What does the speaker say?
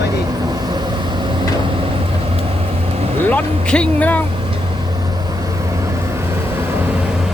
ลอนคิงพี่น้อง